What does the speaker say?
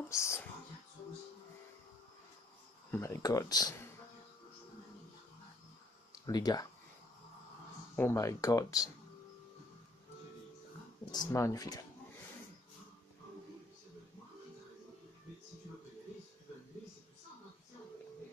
Oh my God. Les gars. Oh my God. It's magnifique.